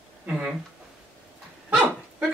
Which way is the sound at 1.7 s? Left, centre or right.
Right.